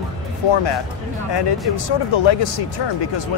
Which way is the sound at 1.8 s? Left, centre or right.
Left.